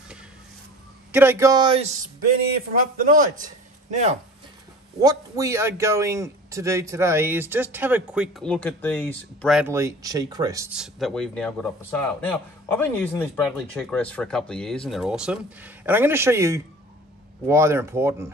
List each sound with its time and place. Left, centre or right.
1.1 s a man's voice: centre; by 4.2 s right
5.0 s a man's voice: centre